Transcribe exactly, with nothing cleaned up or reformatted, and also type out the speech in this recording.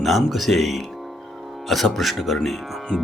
नाम कसे येईल असा प्रश्न करणे.